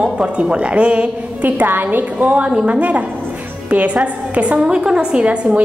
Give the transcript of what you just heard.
Por ti volaré, Titanic o A mi manera. Piezas que son muy conocidas y muy